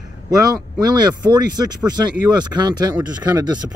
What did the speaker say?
Well, we only have 46% U.S. content, which is kind of disappointing.